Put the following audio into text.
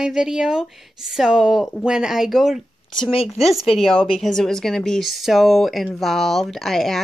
Video. So when I go to make this video, because it was going to be so involved, I